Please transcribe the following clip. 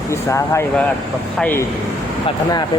วิสาไทยว่าไทยพัฒนาไป